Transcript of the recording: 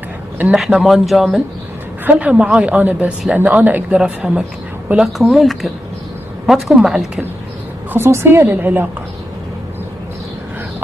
إن إحنا ما نجامل، خلها معاي أنا بس، لأن أنا أقدر أفهمك، ولكن مو الكل، ما تكون مع الكل. خصوصية للعلاقة.